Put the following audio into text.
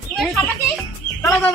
তুমি সবাইকে। দাঁড়াও।